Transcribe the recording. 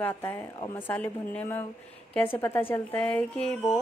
आता है। और मसाले भुनने में कैसे पता चलता है कि वो।